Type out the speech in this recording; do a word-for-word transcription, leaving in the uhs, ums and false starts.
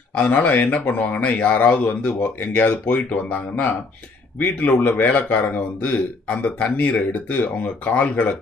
அதனால என்ன பண்ணுவாங்கன்னா, யாராவது வந்து எங்கேயாவது போயிட்டு வந்தாங்கன்னா வீட்டில் உள்ள வேலைக்காரங்க வந்து அந்த தண்ணீரை எடுத்து அவங்க கால்களை